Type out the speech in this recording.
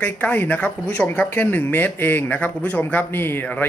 กล้ๆนะครับคุณผู้ชมครับแค่1 เมตรเองนะครับคุณผู้ชมครับนี่ระ